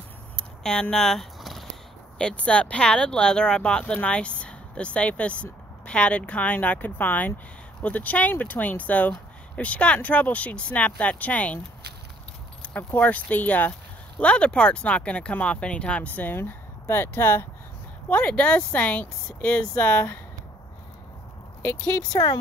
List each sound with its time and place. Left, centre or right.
0.4 s a sound: centre
2.1 s speech: centre
12.7 s speech: centre
18.0 s speech: centre
22.1 s speech: left